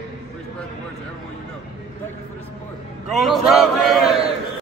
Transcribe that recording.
Please spread the word to everyone you know. Thank you for the support. Go Trojans!